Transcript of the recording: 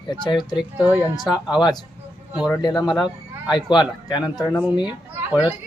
याच्या व्यतिरिक्त यांचा आवाज ओरडलेला मला ऐकू आला. त्यानंतर मग मी पळत.